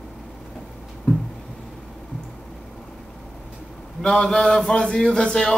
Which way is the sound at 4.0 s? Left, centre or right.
Centre.